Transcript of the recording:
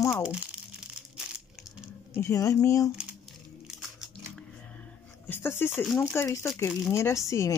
Hago? Y si no es mío. Esta sí, nunca he visto que viniera así.